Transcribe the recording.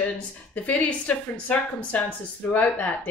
The various different circumstances throughout that